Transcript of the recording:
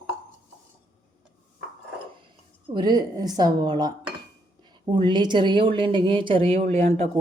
ഒരു സവോള, ഉള്ളി, ചെറിയ ഉള്ളി ഉണ്ടെങ്കിൽ ചെറിയ ഉള്ളിയാണ് കേട്ടോ.